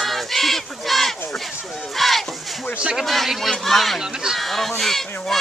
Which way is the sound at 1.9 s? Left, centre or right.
Centre.